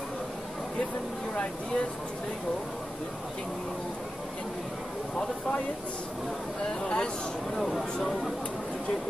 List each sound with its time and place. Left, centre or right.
5.1 s speech: left
6.6 s speech: centre
7.5 s speech: centre